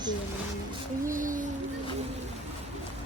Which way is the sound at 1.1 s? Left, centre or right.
Right.